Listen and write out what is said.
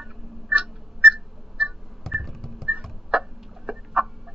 (no speech)